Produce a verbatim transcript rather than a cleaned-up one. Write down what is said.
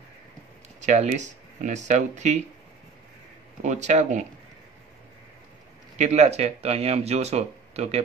ચાલીસ. અને સૌથી ઓછા ગુણ કેટલા છે? તો અહીંયા જોશો તો કે.